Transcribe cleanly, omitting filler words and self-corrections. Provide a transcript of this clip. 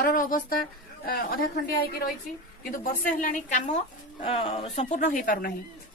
ଘରର ଅବସ୍ଥା ଅଧା ଖଣ୍ଡିଆ ହେଇକି ରହିଛି, କିନ୍ତୁ ବର୍ଷେ ହେଲାଣି କାମ ସମ୍ପୂର୍ଣ୍ଣ ହେଇପାରୁନାହିଁ।